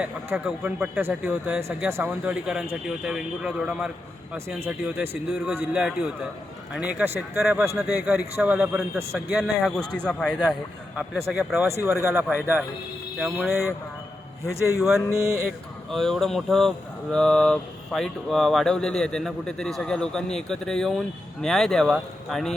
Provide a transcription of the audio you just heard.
अख्ख्या कोकणपट्ट्यासाठी होत आहे, सगळ्या सावंतवाडीकरांसाठी होत आहे, वेंगुर्ला दोडामार्ग वासियांसाठी होत आहे, सिंधुदुर्ग जिल्ह्यासाठी होत आहे आणि एका शेतकऱ्यापासून ते एका रिक्षावाल्यापर्यंत सगळ्यांना ह्या गोष्टीचा फायदा आहे. आपल्या सगळ्या प्रवासी वर्गाला फायदा आहे. त्यामुळे हे जे युवांनी एक एवढं मोठं फाईट वाढवलेली आहे, त्यांना कुठेतरी सगळ्या लोकांनी एकत्र येऊन न्याय द्यावा आणि.